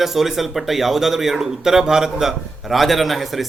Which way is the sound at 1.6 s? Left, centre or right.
Centre.